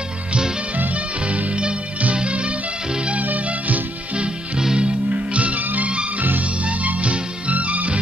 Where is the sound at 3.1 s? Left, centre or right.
Right.